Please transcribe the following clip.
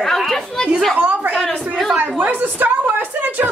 These are all for ages 3 to 5. Where's the Star Wars signature?